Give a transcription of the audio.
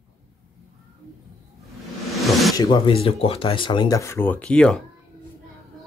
Pronto, chegou a vez de eu cortar essa linda flor aqui, ó.